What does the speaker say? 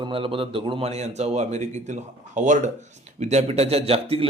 मिळाल्याबद्दल दगडू माने यांचा व अमेरिकेतील हार्वर्ड विद्यापीठाच्या जागतिक.